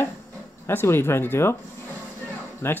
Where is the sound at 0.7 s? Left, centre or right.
Left.